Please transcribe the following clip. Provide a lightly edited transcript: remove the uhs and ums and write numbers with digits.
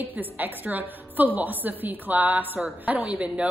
This extra philosophy class, or I don't even know.